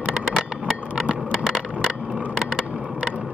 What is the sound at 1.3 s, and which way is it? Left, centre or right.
Skateboard, right.